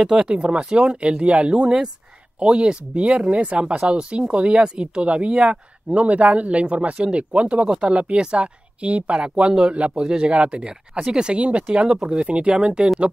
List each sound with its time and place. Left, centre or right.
0.0 s speech: right
9.2 s speech: right
11.3 s speech: right
11.6 s speech: centre